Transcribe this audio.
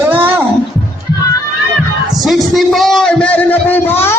64! Meron na po ba?